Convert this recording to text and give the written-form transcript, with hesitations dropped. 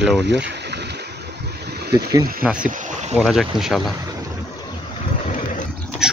Oluyor. Bir gün nasip olacak inşallah.